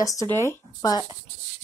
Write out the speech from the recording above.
Yesterday, but.